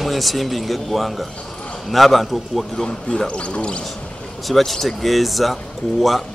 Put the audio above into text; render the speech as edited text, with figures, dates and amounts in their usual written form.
Ensimbi ng'eggwanga n'abantu okuwagira omupiira obulungi kiba kitegeeza kuwa.